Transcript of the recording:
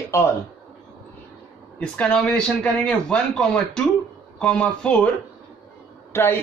All. इसका nomination करेंगे 1,2,4 try.